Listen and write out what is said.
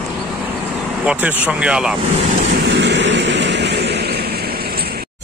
পথের সঙ্গে আলাপ।